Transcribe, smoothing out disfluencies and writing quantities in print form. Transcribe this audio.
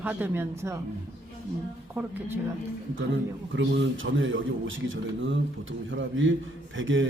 받으면서 그렇게 제가 그러니까는 그러면 전에 여기 오시기 전에는 보통 혈압이 100에